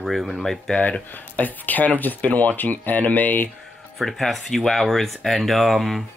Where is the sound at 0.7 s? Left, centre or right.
Left.